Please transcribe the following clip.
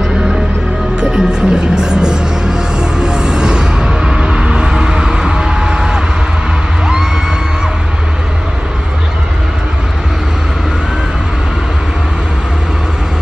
The influence.